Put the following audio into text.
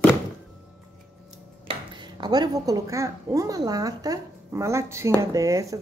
Agora eu vou colocar uma lata, uma latinha dessas.